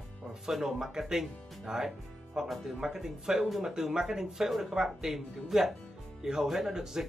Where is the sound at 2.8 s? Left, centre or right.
Centre.